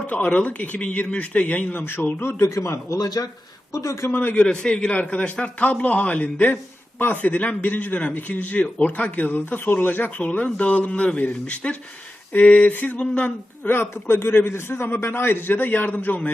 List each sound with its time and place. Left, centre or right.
0.1 s a man's voice: left
2.2 s speech: left
3.7 s speech: left
4.1 s a man's voice: left
4.5 s a man's voice: centre; by 10.1 s left
10.2 s a man's voice: left
13.7 s a man's voice: left